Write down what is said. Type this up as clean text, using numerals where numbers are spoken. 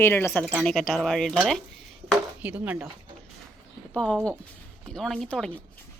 വെയിലുള്ള സ്ഥലത്താണ് ഈ കറ്റാർ വാഴയുള്ളത്. ഇതും കണ്ടോ, ഇത് പാവം, ഇത് ഉണങ്ങി തുടങ്ങി.